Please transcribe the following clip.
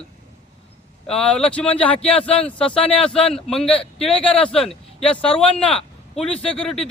लक्ष्मणजी हाके असन, ससाने असन, टिळेकर असन, या सर्वांना पोलीस सिक्युरिटी.